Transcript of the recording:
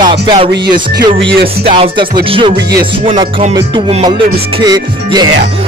Got various curious styles that's luxurious when I coming through with my lyrics, kid. Yeah.